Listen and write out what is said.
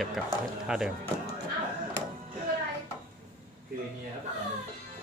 ยบกับท่าเดิม คือเฮียครับ